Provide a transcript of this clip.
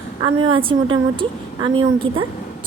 আমিও আছি মোটামুটি। আমি অঙ্কিতা।